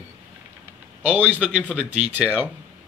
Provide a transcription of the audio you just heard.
Always looking for the detail.